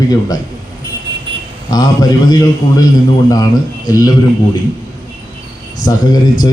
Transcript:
ഉണ്ടായി. ആ പരിമിതികൾക്കുള്ളിൽ നിന്നുകൊണ്ടാണ് എല്ലാവരും കൂടി സഹകരിച്ച്.